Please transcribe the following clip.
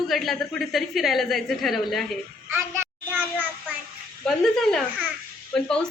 उघडला तर कुठेतरी फिरायला जायचं ठरवलं आहे. बंद झाला पण पाऊस.